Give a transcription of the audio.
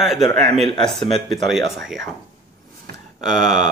أقدر اعمل estimate بطريقة صحيحه.